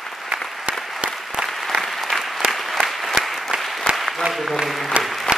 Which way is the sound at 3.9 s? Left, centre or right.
Right.